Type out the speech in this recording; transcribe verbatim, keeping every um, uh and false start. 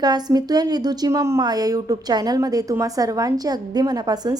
स्मितू and रिधूची mamma या YouTube चॅनलमध्ये तुम्हा सर्वांचे अगदी मनापासून.